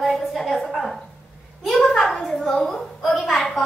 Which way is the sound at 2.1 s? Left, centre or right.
Centre.